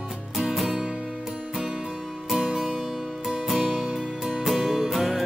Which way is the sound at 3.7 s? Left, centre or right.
Centre.